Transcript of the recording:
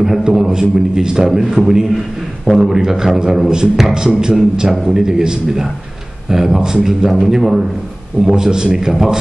활동을 하신 분이 계시다면 그분이 오늘 우리가 강사로 모신 박승춘 장군이 되겠습니다. 박승춘 장군님 오늘 모셨으니까 박수.